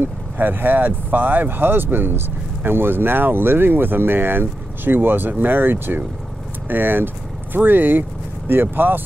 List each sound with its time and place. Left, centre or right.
0.0 s speech: right